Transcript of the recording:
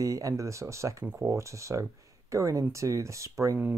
The end of the sort of second quarter, so going into the spring.